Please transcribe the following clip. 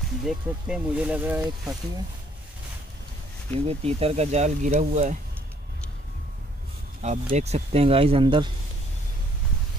देख सकते हैं, मुझे लग रहा है एक फंसी है क्योंकि तीतर का जाल गिरा हुआ है। आप देख सकते हैं गाइस अंदर।